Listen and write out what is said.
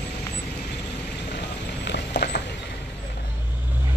(no speech)